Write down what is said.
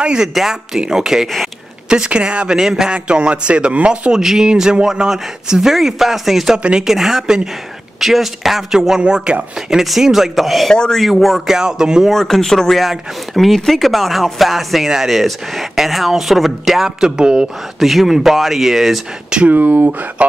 Body's adapting, okay? This can have an impact on, let's say, the muscle genes and whatnot. It's very fascinating stuff, and it can happen just after one workout. And it seems like the harder you work out, the more it can sort of react. I mean, you think about how fascinating that is and how sort of adaptable the human body is to